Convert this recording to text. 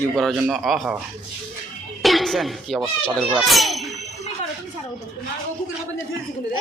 করার জন্য। আহা, দেখছেন কি অবস্থা ছাদের উপর আছে।